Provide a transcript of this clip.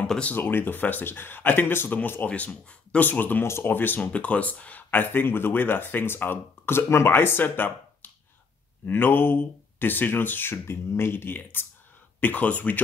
But this is only the first stage. I think this was the most obvious move. This was the most obvious move because I think with the way that things are, because remember, I said that no decisions should be made yet because we